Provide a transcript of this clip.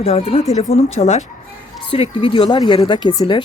Ardına telefonum çalar. Sürekli videolar yarıda kesilir.